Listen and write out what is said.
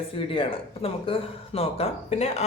Video ആണ്. അപ്പം നമുക്ക് നോക്കാം. പിന്നെ.